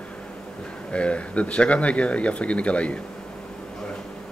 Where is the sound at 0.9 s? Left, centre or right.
Left.